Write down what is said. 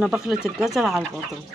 أنا بخلط الجزر على البطاطس.